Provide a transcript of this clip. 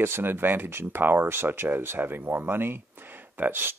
Gets an advantage in power, such as having more money, that